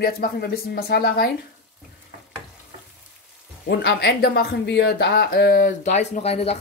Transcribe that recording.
Jetzt machen wir ein bisschen Masala rein. Und am Ende machen wir, da ist noch eine Sache.